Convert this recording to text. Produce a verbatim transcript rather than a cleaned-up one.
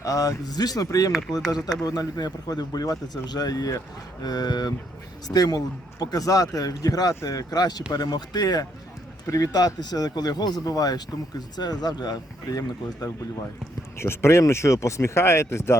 А звісно, приємно, коли навіть за тебе одна людина приходить вболівати, це вже є е, стимул показати, відіграти, краще перемогти, привітатися, коли гол забиваєш. Тому це завжди приємно, коли за тебе вболівають. Що ж, приємно, що ви посміхаєтесь.